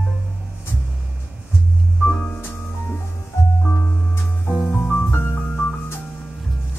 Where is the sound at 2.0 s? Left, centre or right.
Left.